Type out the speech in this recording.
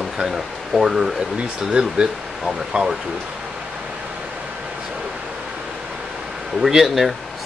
Kind of order at least a little bit all my power tools. So, but we're getting there.